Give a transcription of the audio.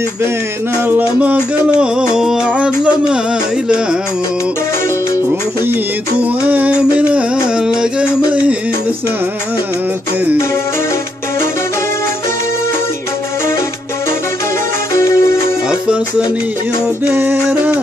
Beena lama galo, wacad lama ilaawo, ruuxii ku aamina lagama indhasaate. 4 saniyo dheera.